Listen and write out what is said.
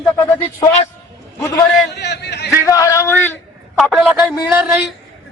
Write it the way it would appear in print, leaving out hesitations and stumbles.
कदाचित श्वास गुदमरेल, जीणं हराम होईल, आपल्याला काही मिळणार नाही.